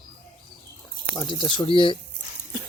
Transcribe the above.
মাটিটা সরিয়ে।